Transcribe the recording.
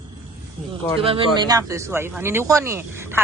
นี่ คือมันเป็นไม้งามสวยๆค่ะนี่ทุกคนนี่